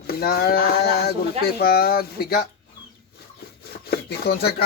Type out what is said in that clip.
Ginagulpi pag piga. Ipiton sa.